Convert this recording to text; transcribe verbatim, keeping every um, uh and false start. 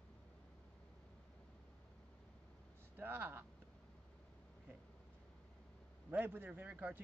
Stop. Okay. Life with your favorite cartoon.